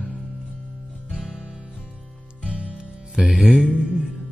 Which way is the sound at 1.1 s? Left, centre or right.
Centre.